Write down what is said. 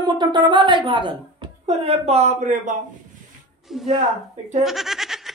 मोर टमाटरवा लाई भागल। अरे बाप रे बाप, जा एक ठे।